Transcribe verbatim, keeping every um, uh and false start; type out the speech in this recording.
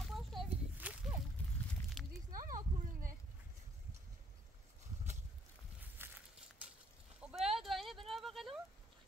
باش بیدیش نه ناکورونه. خب باید دوینه بنا بقلو.